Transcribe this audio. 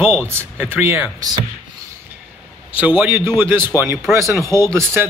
Volts at 3 amps. So what do you do with this one? You press and hold the set